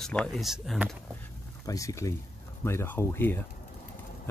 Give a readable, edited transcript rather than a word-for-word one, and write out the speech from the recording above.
Light is, and basically made a hole here.